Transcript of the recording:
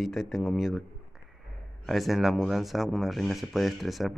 Y tengo miedo. A veces en la mudanza una reina se puede estresar.